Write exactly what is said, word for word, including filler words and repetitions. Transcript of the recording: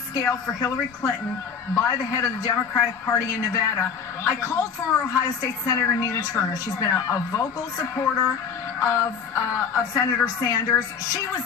Scale for Hillary Clinton by the head of the Democratic Party in Nevada. I called former Ohio State Senator Nina Turner. She's been a, a vocal supporter of, uh, of Senator Sanders. She was